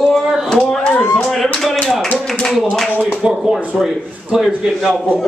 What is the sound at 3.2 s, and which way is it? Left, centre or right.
A man's voice, centre.